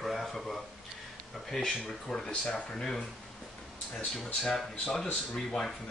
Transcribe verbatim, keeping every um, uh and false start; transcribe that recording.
Graph of a, a patient recorded this afternoon as to what's happening. So I'll just rewind from the